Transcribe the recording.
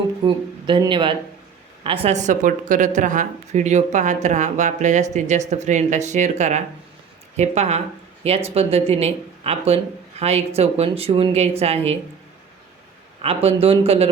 खूप खूप धन्यवाद. असाच सपोर्ट करत राहा, व्हिडिओ पाहत राहा व आपल्या जास्तीत जास्त फ्रेंडला शेअर करा. हे पहा, याच पद्धतीने आपण हा एक चौकोन शिवून घ्यायचा आहे. आपण दोन कलर.